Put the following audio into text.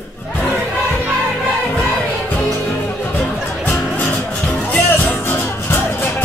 Yes!